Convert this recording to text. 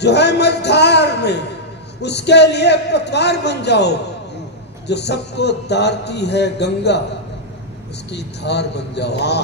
जो है मझधार में उसके लिए पतवार बन जाओ, जो सबको तारती है गंगा उसकी धार बन जाओ।